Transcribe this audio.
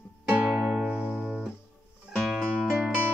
(no speech)